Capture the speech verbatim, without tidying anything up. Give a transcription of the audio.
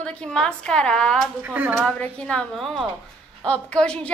Aqui mascarado, com a palavra aqui na mão, ó. Ó, porque hoje em dia